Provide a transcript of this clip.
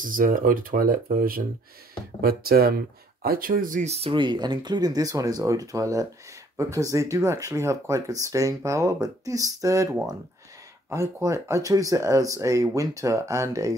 This is a Eau de Toilette version, but I chose these three, and including this one is Eau de Toilette, because they do actually have quite good staying power. But this third one, I chose it as a winter and a